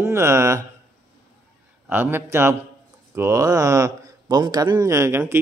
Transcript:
Ở mép trong của bốn cánh gắn kiếng.